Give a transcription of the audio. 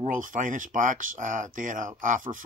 World's Finest box. They had an offer for